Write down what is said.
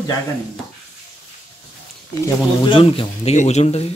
জায়গা নেই। কেমন ওজন, কেমন দেখি ওজনটা দেখি।